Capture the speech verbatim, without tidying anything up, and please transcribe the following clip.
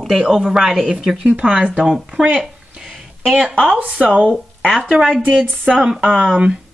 They override it if your coupons don't print. And also, after I did some um,